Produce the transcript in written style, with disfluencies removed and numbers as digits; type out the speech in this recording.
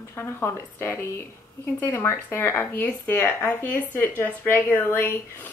I'm trying to hold it steady. You can see the marks there. I've used it. I've used it just regularly.